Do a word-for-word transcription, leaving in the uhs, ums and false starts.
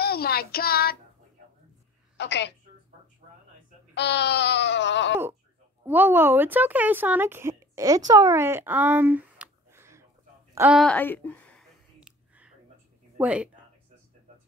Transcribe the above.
Oh my god. Okay. Uh. Whoa, whoa, it's okay, Sonic. It's alright. Um, uh, I... Wait.